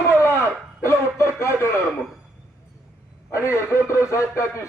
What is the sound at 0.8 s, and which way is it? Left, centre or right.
Speech, left.